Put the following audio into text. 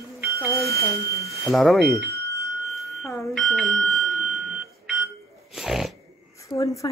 Phone phone phone. Alarm है ये। Phone phone phone.